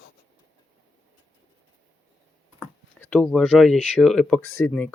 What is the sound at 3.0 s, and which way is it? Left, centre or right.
Speech, centre.